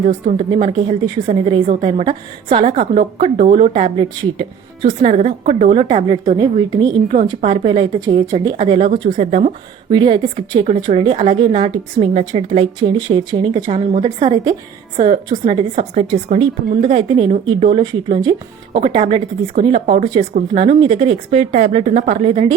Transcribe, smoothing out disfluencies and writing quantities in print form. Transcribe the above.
వస్తుంటుంది, మనకి health issues అనేది రేజ్ అవుతాయి అనమాట. సో అలా కాకుండా ఒక్క డోలో ట్యాబ్లెట్ షీట్ చూస్తున్నారు కదా, ఒక్క డోలో ట్యాబ్లెట్తోనే వీటిని ఇంట్లోంచి పారిపోయేలా అయితే చేయొచ్చండి. అది ఎలాగో చూసేద్దాము. వీడియో అయితే స్కిప్ చేయకుండా చూడండి. అలాగే నా టిప్స్ మీకు నచ్చినట్లయితే లైక్ చేయండి, షేర్ చేయండి. ఇంకా ఛానల్ మొదటిసారి అయితే చూస్తున్నట్టయితే సబ్స్క్రైబ్ చేసుకోండి. ఇప్పుడు ముందుగా అయితే నేను ఈ డోలో షీట్లోంచి ఒక ట్యాబ్లెట్ అయితే తీసుకొని ఇలా పౌడర్ చేసుకుంటున్నాను. మీ దగ్గర ఎక్స్పైర్డ్ ట్యాబ్లెట్ ఉన్నా పర్లేదండి.